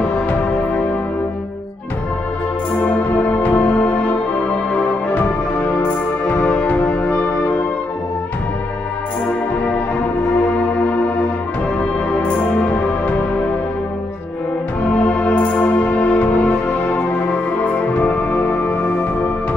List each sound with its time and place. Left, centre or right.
0.0 s music: centre
2.8 s music: left
10.6 s music: left
12.4 s music: left
14.9 s music: left